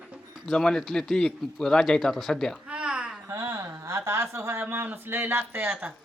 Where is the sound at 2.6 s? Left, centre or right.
Centre.